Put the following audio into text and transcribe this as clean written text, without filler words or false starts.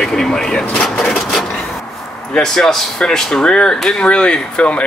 Make any money yet. You guys see us finish the rear. Didn't really film